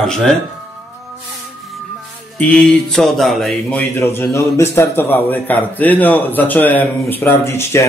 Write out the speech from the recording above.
I co dalej, moi drodzy? No, wystartowały karty. No, zacząłem sprawdzić, chciałem